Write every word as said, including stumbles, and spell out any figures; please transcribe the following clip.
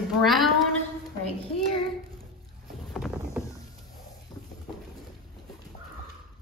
Brown right here.